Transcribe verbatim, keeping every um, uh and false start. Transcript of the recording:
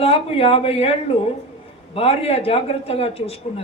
దాదాపు యాభై ఏళ్ళు భార్య జాగ్రత్తగా చూసుకున్నది.